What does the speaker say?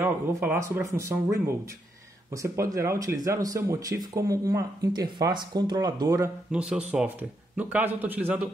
Eu vou falar sobre a função Remote. Você poderá utilizar o seu Motif como uma interface controladora no seu software. No caso, eu estou utilizando